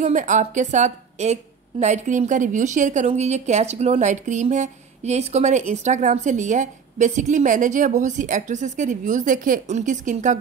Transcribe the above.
मैं आपके साथ एक नाइट क्रीम का रिव्यू शेयर करूंगी। ये catch glow night cream है। ये इसको मैंने इंस्टाग्राम से लिया है। बेसिकली मैंने जो है बहुत सी एक्ट्रेसेस के रिव्यूज़ देखे, उनकी स्किन का।